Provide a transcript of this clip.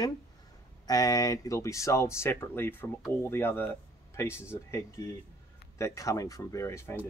And it'll be sold separately from all the other pieces of headgear that come in from various vendors.